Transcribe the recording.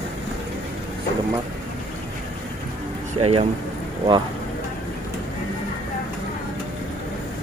Nasi lemak, nasi ayam. Wah.